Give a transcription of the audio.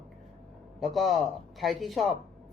แล้วก็ใครที่ชอบ